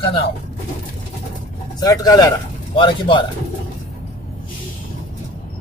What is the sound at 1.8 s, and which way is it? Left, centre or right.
Speech, centre.